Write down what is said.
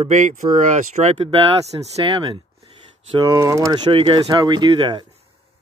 Bait for striped bass and salmon. So I want to show you guys how we do that.